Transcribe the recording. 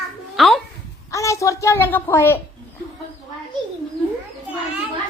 เอ้า อะไรสดเกี่ยวหยังกับข่อย